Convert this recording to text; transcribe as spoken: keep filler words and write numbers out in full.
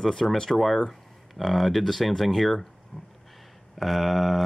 The thermistor wire. Uh, did the same thing here. Uh,